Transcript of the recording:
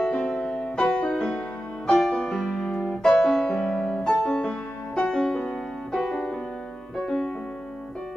(no speech)